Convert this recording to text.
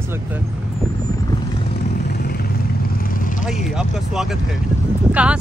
लगता है। आइए, आपका स्वागत है। कहाँ?